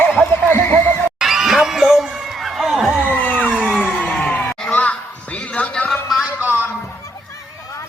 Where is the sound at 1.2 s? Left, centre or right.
Centre.